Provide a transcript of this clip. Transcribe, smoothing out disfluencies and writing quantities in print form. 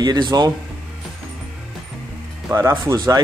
E eles vão parafusar.